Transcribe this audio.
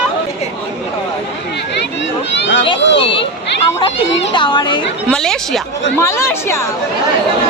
এসছি আমরা টুইন টাওয়ারে। মালয়েশিয়া। মালয়েশিয়া।